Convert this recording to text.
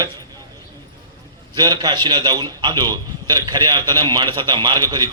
जर काशीला जाऊन आलो तर खऱ्या अर्थानं माणसाचा मार्ग कधी.